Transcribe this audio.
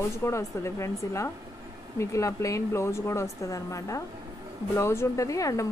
Blouse కూడా వస్తుంది friends. ఇలా మీకు ఇలా ప్లెయిన్ బ్లౌజ్ కూడా వస్తుంది అనమాట. బ్లౌజ్ ఉంటుంది అండ్.